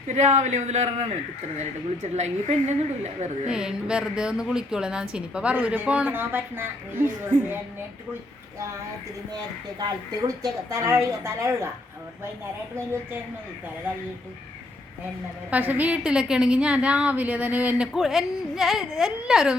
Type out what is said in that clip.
രാവിലെ മുതൽ ഇറങ്ങാണ്, ഇത്ര നേരിട്ട് കുളിച്ചിട്ടില്ല. ഇനിയിപ്പൊ എന്നെ ഇടൂല, വെറുതെ. വെറുതെ ഒന്ന് കുളിക്കുള്ളൂ. ഞാൻ ഇനിയിപ്പൊ പറവൂര് പോണം. പറ്റണ എണ്ണയിട്ട് കുളി, ഇത്തിരി നേരത്തെ കാലത്ത് കുളിച്ച തല കഴുകുക. അവർ വൈകുന്നേരമായിട്ട് മേൽ വെച്ചാൽ മതി. തല കഴുകിയിട്ട് എണ്ണ. പക്ഷെ വീട്ടിലൊക്കെ ആണെങ്കിൽ ഞാൻ രാവിലെ തന്നെ എന്നെ എല്ലാവരും.